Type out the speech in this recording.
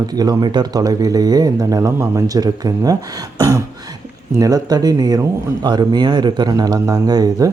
Kilometre தொலைவிலேயே இந்த நிலம் அமைஞ்சிருக்குங்க. நிலத்தடி நீரும் அருமையாக இருக்கிற நிலந்தாங்க இது.